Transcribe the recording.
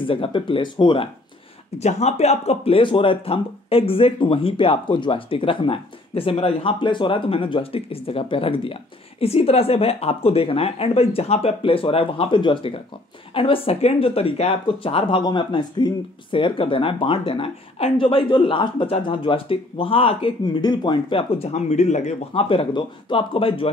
जगह पे प्लेस हो रहा है। जहां पे आपका प्लेस हो रहा है थंब, एग्जैक्ट वहीं पे आपको जॉयस्टिक रखना है। जैसे मेरा यहाँ प्लेस हो रहा है तो मैंने जॉयस्टिक इस जगह पे रख दिया। इसी तरह से भाई आपको देखना है एंड भाई जहां पे प्लेस हो रहा है वहां पे जॉयस्टिक रखो। एंड भाई सेकेंड जो तरीका है, आपको चार भागों में अपना स्क्रीन शेयर कर देना है, बांट देना है। एंड जो भाई जो लास्ट बचा जहां जॉयस्टिक, वहां आके एक मिडिल पॉइंट पे आपको जहां मिडिल लगे वहां पे रख दो, तो आपको भाई।